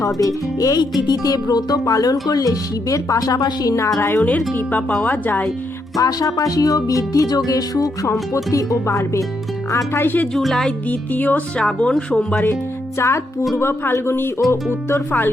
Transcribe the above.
হবে। এই তিথিতে ব্রত পালন করলে শিবের পাশাপাশি নারায়ণের কৃপা পাওয়া যায়। পাশাপাশিও বৃদ্ধিযোগে সুখ সম্পত্তিও বাড়বে। 28শে জুলাই দ্বিতীয় শ্রাবণ সোমবারে চাঁদ পূর্ব ফাল্গুনী ও উত্তর।